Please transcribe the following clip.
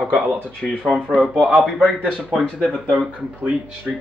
I've got a lot to choose from for it, but I'll be very disappointed if I don't complete Street